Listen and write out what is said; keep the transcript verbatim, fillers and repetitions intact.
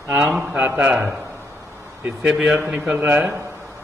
आम खाता है, इससे भी अर्थ निकल रहा है।